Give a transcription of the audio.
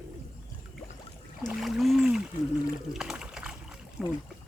นู่น